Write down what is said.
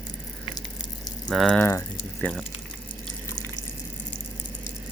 นะเสียงครับ